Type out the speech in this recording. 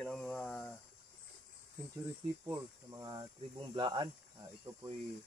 Ang mga century people sa mga tribong Blaan. Ito po'y